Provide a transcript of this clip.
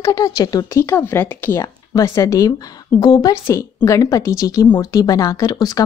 संकटा चतुर्थी का व्रत किया। वह सदैव गोबर से गणपति जी की मूर्ति बनाकर उसका